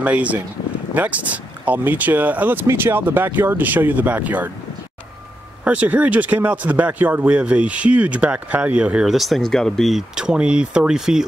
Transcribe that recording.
Amazing. Next, I'll meet you, let's meet you out in the backyard to show you the backyard. All right, so here I just came out to the backyard. We have a huge back patio here. This thing's got to be 20, 30 feet.